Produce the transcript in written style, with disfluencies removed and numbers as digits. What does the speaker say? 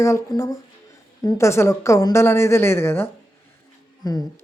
కలుపుకున్నామా? ఇంత అసలు ఒక్క ఉండలు అనేదే లేదు కదా.